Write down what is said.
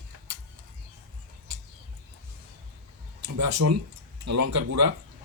বেসন, লঙ্কার গুঁড়া।